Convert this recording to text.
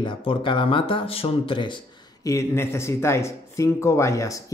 Por cada mata son 3 y necesitáis 5 bayas.